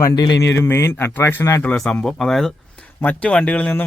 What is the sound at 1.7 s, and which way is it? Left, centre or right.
Speech, centre.